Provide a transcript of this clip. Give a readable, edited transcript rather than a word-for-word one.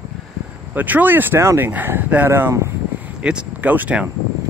But truly astounding that it's ghost town.